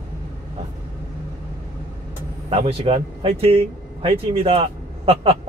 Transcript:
남은 시간 화이팅! 화이팅입니다.